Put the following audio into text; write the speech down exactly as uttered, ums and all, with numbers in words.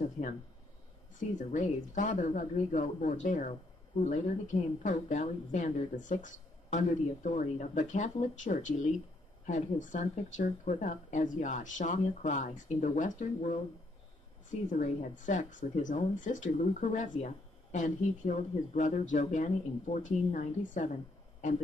Of him. Cesare's father Rodrigo Borgia, who later became Pope Alexander the Sixth, under the authority of the Catholic Church elite, had his son picture put up as Yahshua Christ in the Western world. Cesare had sex with his own sister Lucrezia, and he killed his brother Giovanni in fourteen ninety-seven, and the